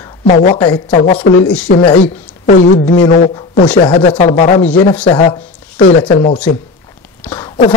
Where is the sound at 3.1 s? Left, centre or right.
Left.